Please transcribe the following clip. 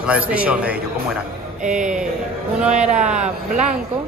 La descripción de ellos, ¿cómo eran? Uno era blanco.